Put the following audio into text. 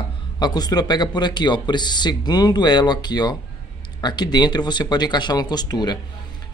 A costura pega por aqui, ó, por esse segundo elo aqui, ó. Aqui dentro você pode encaixar uma costura.